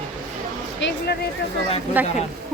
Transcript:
দেখেন।